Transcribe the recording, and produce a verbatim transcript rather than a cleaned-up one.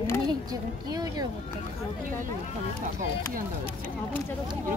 언니 지금 끼우질 못하겠어. 끼우지 못하겠어. 아까 어떻게 한다 그랬지?